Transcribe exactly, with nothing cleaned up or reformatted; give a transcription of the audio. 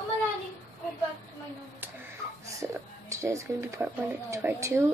So today's gonna be part one and part two.